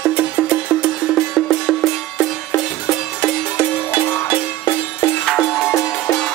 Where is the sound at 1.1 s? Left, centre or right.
Centre.